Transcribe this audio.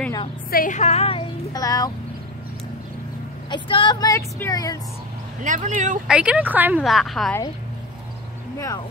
No. Say hi. Hello. I still have my experience. I never knew. Are you gonna climb that high? No.